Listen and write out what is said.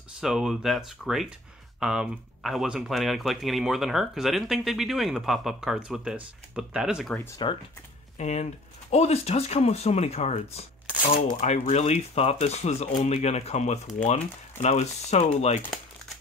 So that's great. I wasn't planning on collecting any more than her because I didn't think they'd be doing the pop-up cards with this. But that is a great start. And, oh, this does come with so many cards. Oh, I really thought this was only going to come with one, and I was so, like,